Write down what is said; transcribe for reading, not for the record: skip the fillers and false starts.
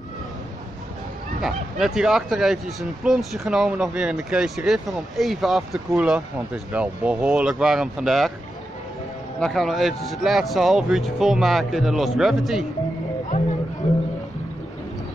Nou, net hierachter eventjes een plonsje genomen nog weer in de Crazy River om even af te koelen, want het is wel behoorlijk warm vandaag. Dan gaan we nog eventjes het laatste half uurtje volmaken in de Lost Gravity.